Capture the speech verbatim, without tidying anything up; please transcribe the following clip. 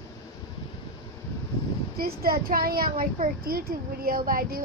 Just uh, trying out my first YouTube video by doing.